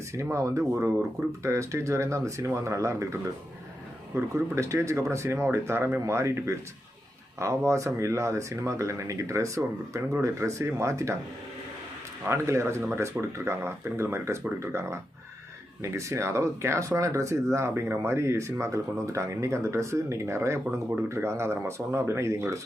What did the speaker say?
Cinema வந்து ஒரு ஒரு குறிப்பிட்ட ஸ்டேஜ் வரையும் தான் அந்த சினிமா வந்து நல்லா இருந்துகிட்டு இருந்தது. ஒரு குறிப்பிட்ட ஸ்டேஜுக்கு அப்புறம் சினிமாவுடைய தரமே மாறிட்டு போயிடுச்சு. ஆபாசம் இல்லாத சினிமாக்கள் என்ன, இன்றைக்கி ட்ரெஸ்ஸு, பெண்களுடைய ட்ரெஸ்ஸையே மாற்றிட்டாங்க. ஆண்கள் யாராச்சும் இந்த மாதிரி ட்ரெஸ் போட்டுக்கிட்டு இருக்காங்களா? பெண்கள் மாதிரி ட்ரெஸ் போட்டுக்கிட்டு இருக்காங்களா? இன்றைக்கி அதாவது கேஷுவலான ட்ரெஸ்ஸு இதுதான் அப்படிங்கிற மாதிரி சினிமாக்கள் கொண்டு வந்துட்டாங்க. இன்றைக்கி அந்த ட்ரெஸ்ஸு இன்றைக்கி நிறைய பொண்ணுங்க போட்டுக்கிட்டு இருக்காங்க. அதை நம்ம சொன்னோம் அப்படின்னா இது எங்களோட.